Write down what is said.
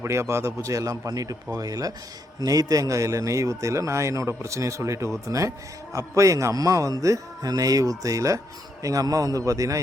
நல்லபடியாக பாத பூஜை எல்லாம் பண்ணிட்டு போகையில் நெய் தேங்காயில் நெய் ஊற்றையில் நான் என்னோடய பிரச்சனையை சொல்லிவிட்டு ஊற்றினேன். அப்போ எங்கள் அம்மா வந்து நெய் ஊற்றையில் எங்கள் அம்மா வந்து பார்த்திங்கன்னா.